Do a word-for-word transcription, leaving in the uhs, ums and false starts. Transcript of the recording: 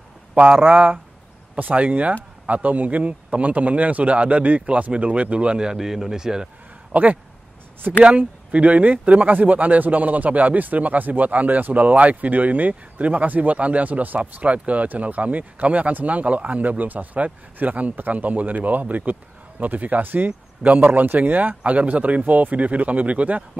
Para pesaingnya atau mungkin teman-temannya yang sudah ada di kelas middleweight duluan ya di Indonesia. Oke, sekian video ini. Terima kasih buat Anda yang sudah menonton sampai habis. Terima kasih buat Anda yang sudah like video ini. Terima kasih buat Anda yang sudah subscribe ke channel kami. Kami akan senang kalau Anda belum subscribe. Silahkan tekan tombolnya di bawah berikut notifikasi, gambar loncengnya agar bisa terinfo video-video kami berikutnya.